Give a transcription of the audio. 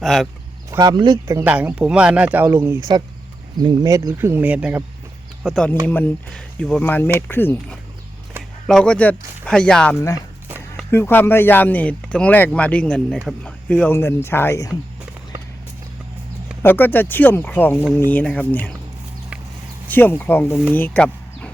ความลึกต่างๆ ผมว่าน่าจะเอาลงอีกสัก1 เมตรหรือครึ่งเมตรนะครับ เพราะตอนนี้มันอยู่ประมาณเมตรครึ่ง เราก็จะพยายามนะ คือความพยายามนี่ต้องแลกมาด้วยเงินนะครับ คือเอาเงินใช้ เราก็จะเชื่อมคลองตรงนี้นะครับ เนี่ย เชื่อมคลองตรงนี้กับ